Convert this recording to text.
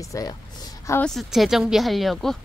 있어요. 하우스 재정비 하려고.